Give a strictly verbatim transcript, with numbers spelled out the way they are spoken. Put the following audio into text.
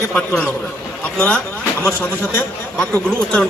পাঠ করানো হবে। আপনারা আমার সাথে সাথে বাক্যগুলো উচ্চারণ।